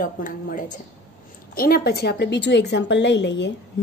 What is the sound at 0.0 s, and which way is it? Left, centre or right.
A woman's voice, left.